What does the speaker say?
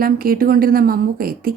കേട്ടുകൊണ്ടിരുന്ന മമ്മൂക്ക എത്തി.